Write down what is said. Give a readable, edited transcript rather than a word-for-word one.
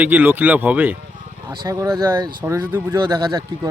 কি লক্ষ্মী লাভ হবে? আশা করা যায় সরস্বতী পুজো দেখা যাক কী করে।